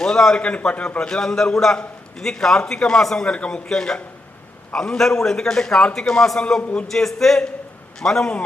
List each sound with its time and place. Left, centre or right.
0.0 s a man's voice: centre
3.2 s a man's voice: left
6.6 s a man's voice: left
6.8 s a man's voice: centre